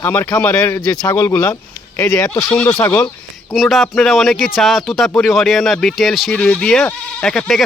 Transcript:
আমার খামারের যে ছাগলগুলা, এই যে এত সুন্দর ছাগল, কোনোটা আপনারা অনেকেই চা তুতাপুরি, হরিয়ানা, বিটেল, শিরুই দিয়ে একটা প্যাকেজ।